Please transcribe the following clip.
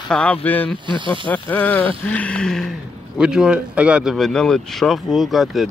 I've been. Which one? I got the vanilla truffle, got the